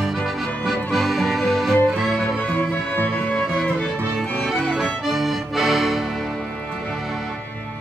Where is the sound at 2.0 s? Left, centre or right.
Centre.